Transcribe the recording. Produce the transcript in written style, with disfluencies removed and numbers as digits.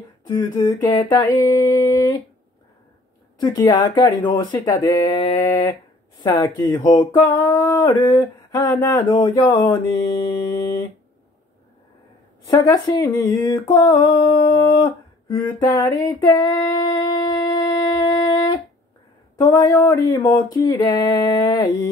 続けたい。月明かりの下で咲き誇る花のように探しに行こう二人で。永遠よりも綺麗。